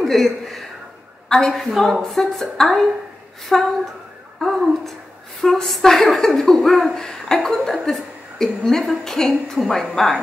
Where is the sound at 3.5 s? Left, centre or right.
Centre.